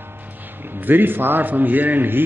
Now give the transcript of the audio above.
Very far from here, and he